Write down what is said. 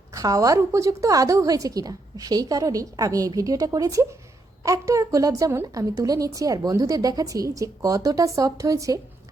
খাওয়ার উপযুক্ত আদৌ হয়েছে কিনা, সেই কারণেই আমি এই ভিডিওটা করেছি। একটা গোলাপ জামুন আমি তুলে নিচ্ছি আর বন্ধুদের দেখাচ্ছি যে কতটা সফট হয়েছে।